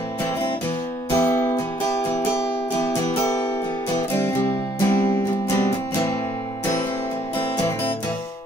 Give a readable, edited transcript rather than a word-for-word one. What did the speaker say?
(no speech)